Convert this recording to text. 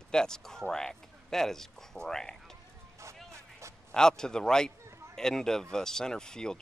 That's crack. That is cracked. Out to the right end of center field.